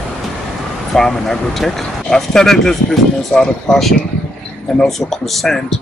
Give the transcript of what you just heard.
Farm and Agrotech. I've started this business out of passion and also concern.